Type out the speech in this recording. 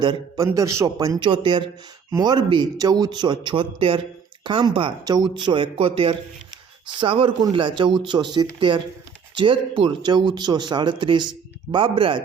1575, Morbi 1476, Khambha 1471, Savarkundla 1470, Jetpur 1437, Babra.